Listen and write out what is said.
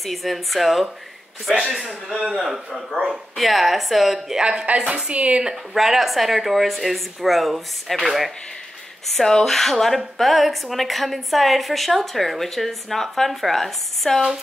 Season, so. Especially since we live in a grove. Yeah, so as you've seen, right outside our doors is groves everywhere. So a lot of bugs want to come inside for shelter, which is not fun for us. So.